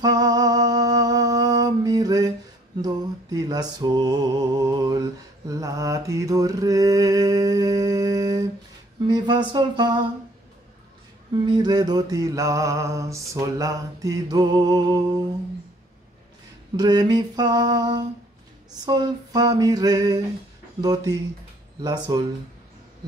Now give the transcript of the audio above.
Fa, mi, re, do, ti, la, sol, la, ti, do, re, mi, fa, sol, fa, mi, re, do, ti, la, sol, la, ti, do, re, mi, fa, sol, fa, mi, re, do, ti, la, sol.